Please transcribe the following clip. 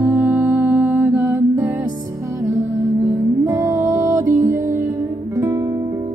내 사랑은 어디에?